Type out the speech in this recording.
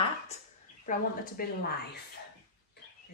But I want there to be life.